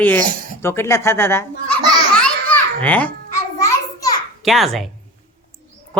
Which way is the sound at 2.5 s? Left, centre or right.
Centre.